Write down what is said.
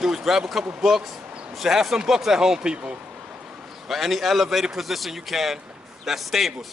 Do is grab a couple books. You should have some books at home, people. Or any elevated position you can that's stable.